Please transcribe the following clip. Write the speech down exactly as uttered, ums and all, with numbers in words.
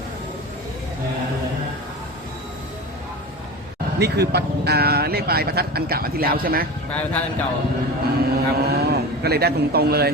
นี่คือปะอ่าเลขปลายประทัดอันเก่าอันที่แล้วใช่ไหม ปลายประทัดอันเก่า ครับ ก็เลยได้ตรงๆเลย